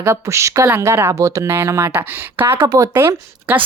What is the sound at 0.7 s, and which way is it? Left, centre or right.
Speech, right.